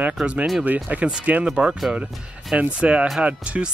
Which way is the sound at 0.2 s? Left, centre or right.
Right.